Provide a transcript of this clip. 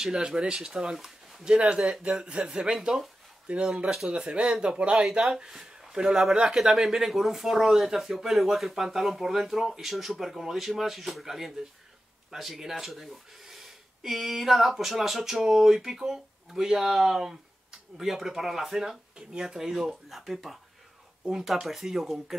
Si las veréis, estaban llenas de cemento, tienen restos de cemento por ahí y tal, pero la verdad es que también vienen con un forro de terciopelo, igual que el pantalón por dentro, y son súper comodísimas y súper calientes. Así que nada, eso tengo. Y nada, pues son las 8 y pico, voy a preparar la cena, que me ha traído la Pepa un tapercillo con crema.